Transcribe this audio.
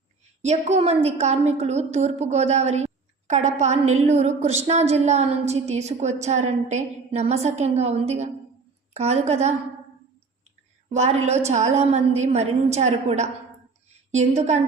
ఎక్కువ మంది కార్మికులు తూర్పుగోదావరి, కడప, నెల్లూరు, కృష్ణా జిల్లా నుంచి తీసుకువచ్చారంటే నమ్మశక్యంగా ఉందిగా కాదు కదా. వారిలో చాలామంది మరణించారు కూడా. ఎందుకంటే.